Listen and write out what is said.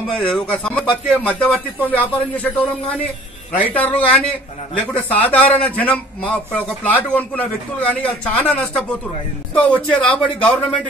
ఒక బతికే మధ్యవర్తిత్వం వ్యాపారం చేసేటోళ్ళం కానీ, రైటర్లు కానీ, లేకుంటే సాధారణ జనం ఒక ప్లాట్ కొనుక్కున్న వ్యక్తులు కానీ చాలా నష్టపోతున్నారు. వచ్చే రాబడి గవర్నమెంట్.